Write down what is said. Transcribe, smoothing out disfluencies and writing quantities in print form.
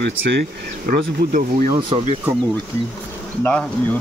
Rozbudowują sobie komórki na miód.